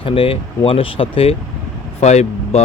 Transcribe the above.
এখানে ওয়ানের সাথে 5 বা।